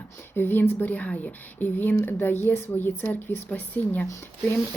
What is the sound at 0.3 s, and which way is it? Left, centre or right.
Speech, left.